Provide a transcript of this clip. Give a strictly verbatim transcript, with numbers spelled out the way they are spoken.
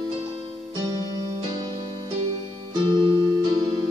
(no speech)